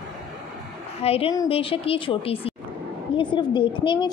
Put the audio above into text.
Iron बेशक ये छोटी सी, ये सिर्फ देखने में।